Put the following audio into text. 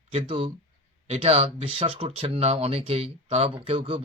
কিন্তু এটা বিশ্বাস করছেন না অনেকেই। তারা কেউ কেউ।